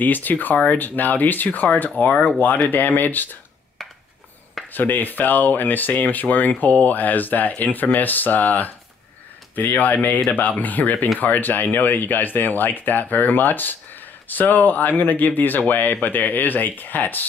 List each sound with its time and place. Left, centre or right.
0.0 s speech: left
4.7 s speech: left